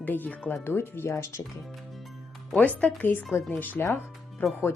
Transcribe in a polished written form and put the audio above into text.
де їх кладуть в ящики. Ось такий складний шлях проходять.